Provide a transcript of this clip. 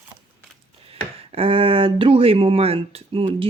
Другий момент, ну,